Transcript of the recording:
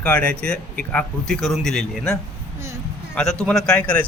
काड्याची एक आकृती करून दिलेली आहे ना? आता तुम्हाला काय करायचं?